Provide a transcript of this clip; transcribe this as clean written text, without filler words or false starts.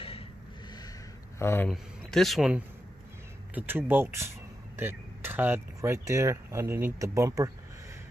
This one, the two bolts that tied right there underneath the bumper,